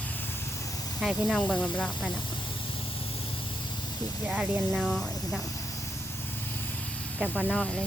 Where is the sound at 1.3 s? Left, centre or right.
Centre.